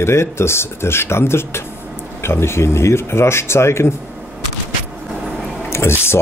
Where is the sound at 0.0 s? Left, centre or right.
Left.